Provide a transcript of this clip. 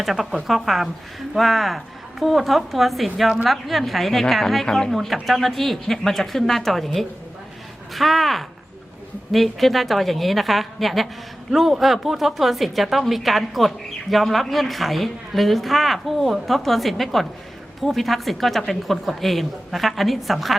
จะปรากฏข้อความว่าผู้ทบทวนสิทธิ์ยอมรับเงื่อนไขในการให้ข้อมูลกับเจ้าหน้าที่เนี่ยมันจะขึ้นหน้าจออย่างนี้ ถ้า นี่ขึ้นหน้าจออย่างนี้นะคะเนี่ยลูกผู้ทบทวนสิทธิ์จะต้องมีการกดยอมรับเงื่อนไข หรือถ้าผู้ทบทวนสิทธิ์ไม่กดผู้พิทักษ์สิทธิ์ก็จะเป็นคนกดเองนะคะ อันนี้สำคัญ